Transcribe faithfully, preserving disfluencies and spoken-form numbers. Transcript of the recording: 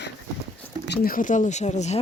Ще не хватало ще раз.